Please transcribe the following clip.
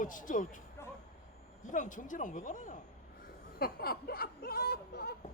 진짜 니랑 정재랑 왜 가라냐?